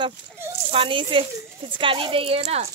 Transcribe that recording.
पानी से पिचकारी देंगे ना।